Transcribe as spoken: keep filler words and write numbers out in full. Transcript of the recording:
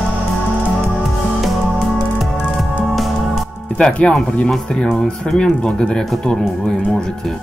Итак, я вам продемонстрировал инструмент, благодаря которому вы можете